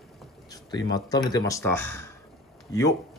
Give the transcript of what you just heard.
ちょっと今温めてました。よっ。